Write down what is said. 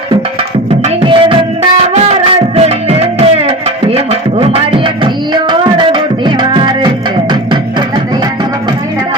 நீங்க வந்தா வர சொல்லுங்க, ஏ முத்துமாரிய கையோட கூட்டி வாருங்க.